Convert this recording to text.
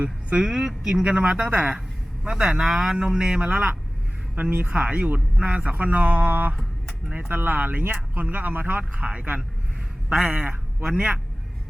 ซื้อกินกันมาตั้งแต่นานนมเนมาแล้วล่ะ มันมีขายอยู่หน้าสคน ในตลาดอะไรเงี้ย คนก็เอามาทอดขายกัน แต่วันเนี้ย